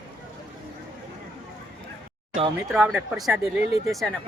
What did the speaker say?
તો મિત્રો, આપણે પ્રસાદી લઈ લીધી છે અને.